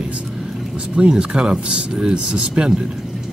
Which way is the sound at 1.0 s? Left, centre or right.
Right.